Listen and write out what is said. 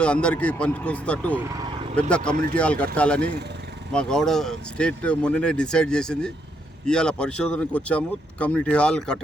అందరికీ పంచుకొస్తట్టు పెద్ద community hall కట్టాలని మా గౌడ స్టేట్ మొన్ననే డిసైడ్ చేసింది. ఇవాళ పరిశోధనకు వచ్చాము. Community hall.